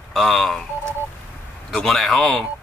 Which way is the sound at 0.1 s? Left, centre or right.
Centre.